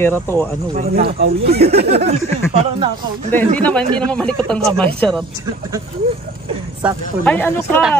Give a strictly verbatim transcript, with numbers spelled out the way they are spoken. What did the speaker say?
Pera to, ano eh. Parang nakaw yan. Parang nakaw. Hindi, hindi naman, hindi naman malikot ang kamay, charot. Sakto. Ay, ano ka?